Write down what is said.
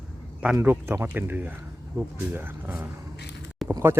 ปั้นรูปทรงให้เป็นเรือรูปเรือ ผมก็จะ